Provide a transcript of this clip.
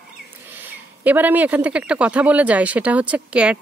এবার আমি এখান থেকে একটা কথা বলে যাই, সেটা হচ্ছে ক্যাট।